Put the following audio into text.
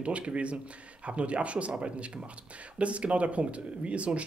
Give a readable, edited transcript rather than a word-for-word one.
Durch gewesen, habe nur die Abschlussarbeit nicht gemacht. Und das ist genau der Punkt. Wie ist so ein